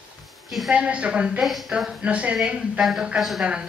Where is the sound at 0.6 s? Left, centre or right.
Centre.